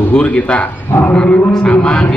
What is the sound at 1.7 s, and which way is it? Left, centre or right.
Speech, left.